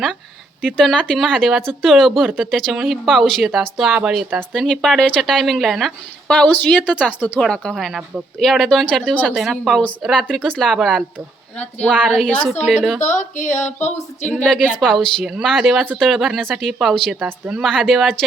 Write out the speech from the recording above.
ना तिथं ना ते महादेवाचं तळं भरतं, त्याच्यामुळे ही पाऊस येत असतो, आबाळ येत असतं. आणि हे पाडव्याच्या टायमिंगला आहे ना पाऊस येतच असतो थोडा का होईना. बघ एवढ्या 2-4 दिवसात आहे ना पाऊस, रात्री कसलं आबाळ आलतं, वारं हे सुटलेलं. की पाऊस लगेच पाऊस येईल. महादेवाचं तळ भरण्यासाठी पाऊस येत असतो आणि महादेवाच्या.